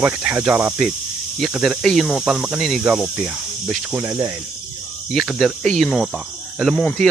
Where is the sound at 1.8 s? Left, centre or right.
Centre.